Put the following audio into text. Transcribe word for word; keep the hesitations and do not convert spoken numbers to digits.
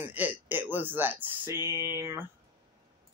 It, it was that same.